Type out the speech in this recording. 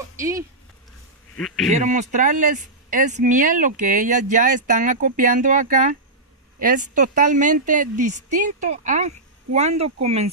Y quiero mostrarles, es miel lo que ellas ya están acopiando acá. Es totalmente distinto a cuando comenzó.